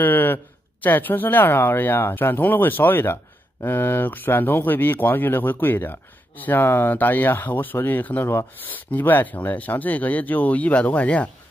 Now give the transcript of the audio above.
在存世量上而言啊，宣统的会少一点，宣统会比光绪的会贵一点。像大爷啊，我说句可能说你不爱听的，像这个也就100多块钱。